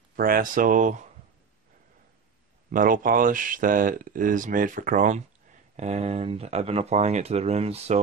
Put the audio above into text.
Brasso metal polish that is made for chrome, and I've been applying it to the rims so